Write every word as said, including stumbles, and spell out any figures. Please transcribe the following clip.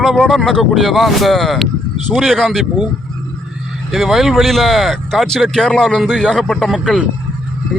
வருடம் நடக்கக்கூடியதான் அந்த சூரியகாந்தி பூ. இது வயல்வெளியில் காட்சியில் கேரளாவிலேருந்து ஏகப்பட்ட மக்கள்.